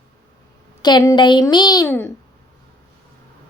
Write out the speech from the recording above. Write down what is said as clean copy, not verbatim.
கெண்டை மீன்.